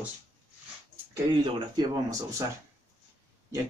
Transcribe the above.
¿Qué bibliografía vamos a usar? Y